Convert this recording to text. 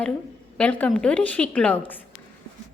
Welcome to Rishvik vlogs.